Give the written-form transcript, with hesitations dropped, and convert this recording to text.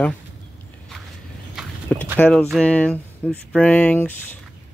Put the pedals in, new springs.